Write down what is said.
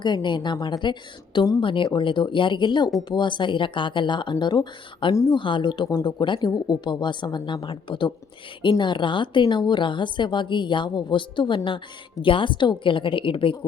ಒಗ್ಗರಣೆಯನ್ನು ಮಾಡಿದ್ರೆ ತುಂಬಾ ಒಳ್ಳೆಯದು. ಯಾರಿಗೆಲ್ಲ ಉಪವಾಸ ಇರೋಕ್ಕಾಗಲ್ಲ ಅನ್ನೋರು ಹಣ್ಣು ಹಾಲು ತೊಗೊಂಡು ಕೂಡ ನೀವು ಉಪವಾಸವನ್ನು ಮಾಡ್ಬೋದು. ಇನ್ನು ರಾತ್ರಿ ನಾವು ರಹಸ್ಯವಾಗಿ ಯಾವ ವಸ್ತುವನ್ನು ಗ್ಯಾಸ್ ಸ್ಟವ್ ಕೆಳಗಡೆ ಇಡಬೇಕು.